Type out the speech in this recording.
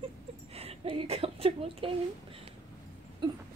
Are you comfortable, Kane?